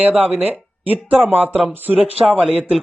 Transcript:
നേതാവിനെ ഇത്രമാത്രം സുരക്ഷാ വലയത്തിൽ.